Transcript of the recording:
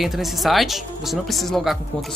Entra nesse site, você não precisa logar com conta.